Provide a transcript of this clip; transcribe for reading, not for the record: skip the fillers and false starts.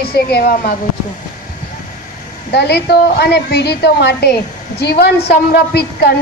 વિશે કહેવા માગું છું. દલિતો અને પીડિતો માટે જીવન સમર્પિત.